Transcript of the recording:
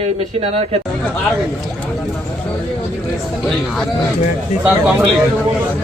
Machine আনার ক্ষেত্রে। Sir, complete.